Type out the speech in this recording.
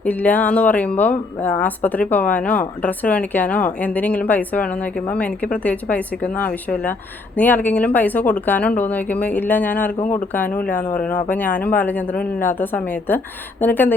ഇല്ല എന്ന് പറയുമ്പം ആസ്പത്രി പോകാനോ ഡ്രസ്സ് മേടിക്കാനോ എന്തിനെങ്കിലും പൈസ വേണമെന്ന് ചോദിക്കുമ്പം എനിക്ക് പ്രത്യേകിച്ച് പൈസയ്ക്കൊന്നും ആവശ്യമില്ല, നീ ആർക്കെങ്കിലും പൈസ കൊടുക്കാനുണ്ടോ എന്ന് ചോദിക്കുമ്പോൾ ഇല്ല, ഞാൻ ആർക്കും കൊടുക്കാനും ഇല്ല എന്ന് പറയുന്നു. അപ്പോൾ ഞാനും ബാലചന്ദ്രനും ഇല്ലാത്ത സമയത്ത് നിനക്ക്.